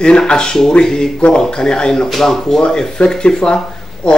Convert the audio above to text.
In cashuurihii gobolkani ay noqdaan kuwo effective ah.